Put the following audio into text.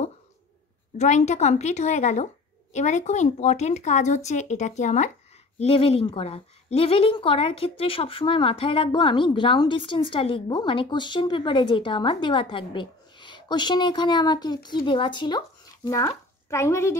ড্রয়িংটা কমপ্লিট হয়ে গেল। এবারে খুব ইম্পর্টেন্ট কাজ হচ্ছে এটাকে আমার লেভেলিং করা। লেভেলিং করার ক্ষেত্রে সবসময় মাথায় রাখবো আমি গ্রাউন্ড ডিস্টেন্সটা লিখবো, মানে কোশ্চেন পেপারে যেটা আমার দেওয়া থাকবে। কোশ্চেনে এখানে আমাকে কি দেওয়া ছিল না, প্রাইমারি।